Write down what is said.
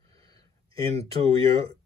Into your